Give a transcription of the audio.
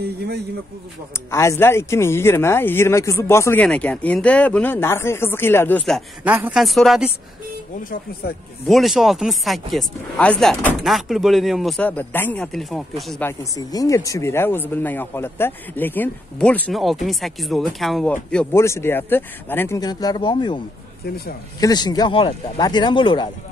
20 20 kuzov bosilgan. Azizlar, 2020 20 kuzov bosilgan ekan. Endi buni narxiga qiziqinglar, do'stlar. Narxini qancha so'radingiz? Bo'lish 68. Bo'lishi 68. Azizlar, naqd pul bo'ladigan bo'lsa, bir dangal telefon olib ko'rsangiz, balkim sizga yengil tushib berar, o'zi bilmagan holatda, lekin bo'lishini 6800 dollar kami bor. Yo'q, bo'lishi deyapti. Variant imkoniyatlari bormi, yo'qmi? Kelishamiz. Kelishilgan holatda. Barter ham bo'laveradi.